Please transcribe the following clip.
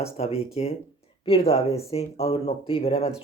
Tabii ki. Bir daha versin. Ağır noktayı veremedi.